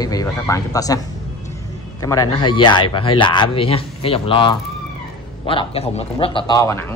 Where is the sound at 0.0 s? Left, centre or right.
Centre.